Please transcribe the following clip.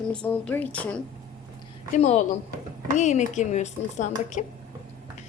Olduğu için. Değil mi oğlum? Niye yemek yemiyorsun sen bakayım?